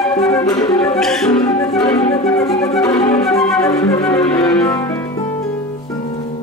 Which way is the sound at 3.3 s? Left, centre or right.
Centre.